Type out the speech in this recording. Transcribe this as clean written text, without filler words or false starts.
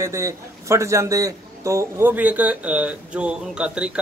थे, फट जाते, तो वो भी एक जो उनका तरीका।